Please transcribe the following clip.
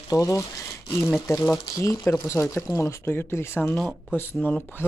Todo y meterlo aquí, pero pues ahorita como lo estoy utilizando, pues no lo puedo.